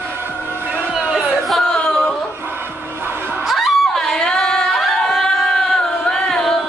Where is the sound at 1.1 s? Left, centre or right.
Centre.